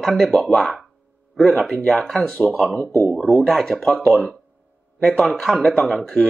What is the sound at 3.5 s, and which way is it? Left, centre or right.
Speech, centre.